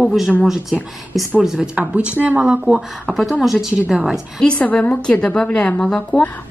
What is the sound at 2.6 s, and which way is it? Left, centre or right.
A woman's voice, centre.